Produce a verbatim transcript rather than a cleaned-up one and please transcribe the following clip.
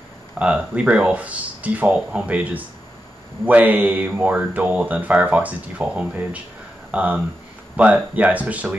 Uh, LibreWolf's default homepage is way more dull than Firefox's default homepage. Um, but yeah, I switched to